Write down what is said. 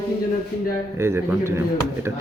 এই যে কন্টিনিউ, এটা।